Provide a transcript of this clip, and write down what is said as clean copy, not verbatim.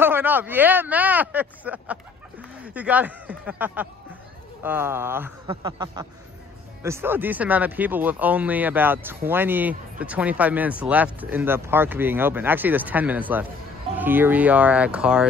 Going off. Yeah, Max! You got it. There's still a decent amount of people with only about 20 to 25 minutes left in the park being open. Actually, there's 10 minutes left. Here we are at Cars.